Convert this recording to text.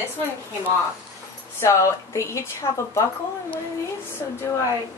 This one came off. So they each have a buckle in one of these. So do I?